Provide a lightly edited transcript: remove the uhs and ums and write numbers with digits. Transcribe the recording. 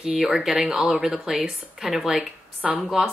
Or getting all over the place, kind of like some gloss.